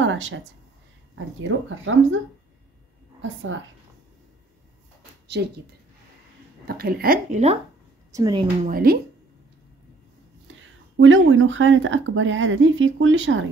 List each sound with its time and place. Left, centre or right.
0.0 s a sound: right
1.1 s speech: right
5.4 s speech: right
6.7 s a woman's voice: right
8.1 s a woman's voice: centre
8.6 s a woman's voice: right
11.0 s speech: right